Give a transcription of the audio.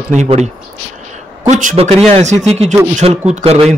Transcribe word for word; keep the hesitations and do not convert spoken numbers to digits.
नहीं पड़ी। कुछ बकरियां ऐसी थी कि जो उछल कूद कर रही।